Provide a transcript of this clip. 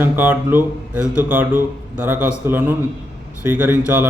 కార్డులు, health card దరఖాస్తులను స్వీకరించాలని.